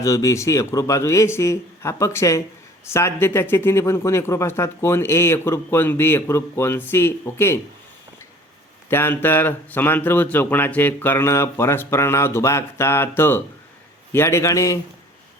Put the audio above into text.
बाजू BC एकरूप बाजू AC हा पक्ष आहे. साध्य त्याचे तिन्ही पण कोण एकरूप असतात. कोण ए एकरूप कोण बी एकरूप कोण सी. ओके. त्यानंतर समांतरभुज चौकोनाचे कर्ण परस्परांना दुभागतात. या ठिकाणी.